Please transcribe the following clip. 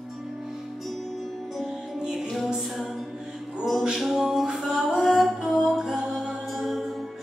Niebiosa głoszą chwałę Boga.